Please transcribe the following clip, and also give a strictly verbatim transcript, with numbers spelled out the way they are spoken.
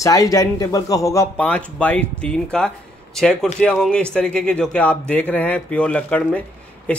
Size dining table का होगा पाँच बाई तीन का। छह कुर्सियां होंगी इस तरीके की, जो कि आप देख रहे हैं प्योर लकड़ में।